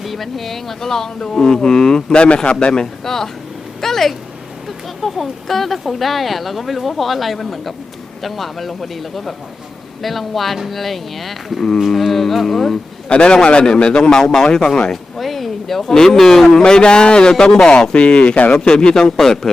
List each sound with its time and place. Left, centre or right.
0.0 s speech: centre
1.2 s speech: left
2.1 s speech: left
2.7 s speech: centre
3.8 s a sound: centre
4.9 s speech: centre
13.1 s speech: left
15.2 s speech: centre
16.6 s speech: left
17.9 s speech: left
18.5 s speech: left
19.2 s speech: centre